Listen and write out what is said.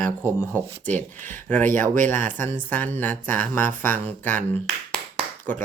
คม 67 ระยะเวลาสั้นๆ นะจ๊ะ มาฟังกัน กด